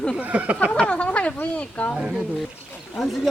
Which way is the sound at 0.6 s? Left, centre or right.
Left.